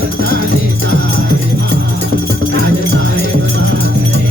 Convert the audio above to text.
नेता आहे महान राजसाहेब ठाकरे.